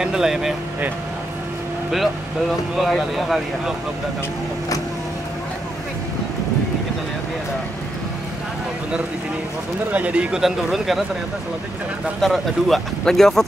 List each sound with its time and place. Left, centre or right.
0.0 s speech: centre
2.8 s speech: centre
9.9 s speech: centre
10.4 s speech: centre
12.2 s speech: centre